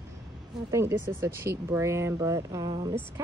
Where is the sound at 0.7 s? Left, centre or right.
Centre.